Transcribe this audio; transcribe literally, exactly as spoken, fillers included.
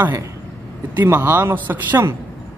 है, इतनी महान और सक्षम।